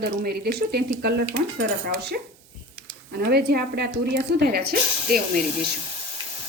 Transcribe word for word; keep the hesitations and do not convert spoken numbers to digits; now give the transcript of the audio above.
ઉમેરી દઈશું, તેથી કલર પણ સરસ આવશે. અને હવે જે આપણે આ તુરિયા સુધાર્યા છે તે ઉમેરી દઈશું.